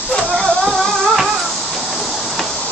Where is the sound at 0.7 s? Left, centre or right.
Centre.